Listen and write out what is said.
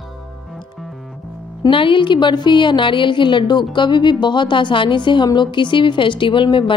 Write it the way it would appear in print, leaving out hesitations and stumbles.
नारियल की बर्फ़ी या नारियल के लड्डू कभी भी बहुत आसानी से हम लोग किसी भी फेस्टिवल में।